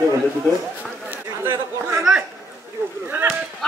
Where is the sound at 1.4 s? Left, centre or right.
Right.